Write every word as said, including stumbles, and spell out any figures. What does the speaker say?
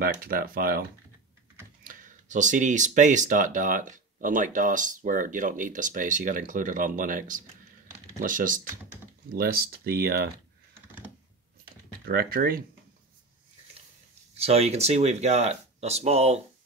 Back to that file. So C D space dot dot, unlike DOS where you don't need the space, you gotta include it on Linux. Let's just list the uh, directory. So you can see we've got a small